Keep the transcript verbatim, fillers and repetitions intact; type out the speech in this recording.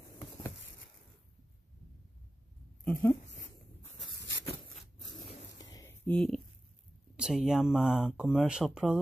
Uh-huh. Y se llama Commercial Product.